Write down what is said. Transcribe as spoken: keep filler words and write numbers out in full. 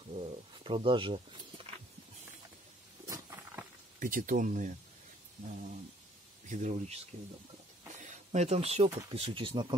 В продаже пятитонные гидравлические домкраты. На этом все. Подписывайтесь на канал.